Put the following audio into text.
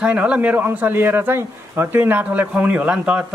छैन होला, मेरो अंश लिएर चाहिँ त्यही नाठोलाई खुवाउने होला नि त।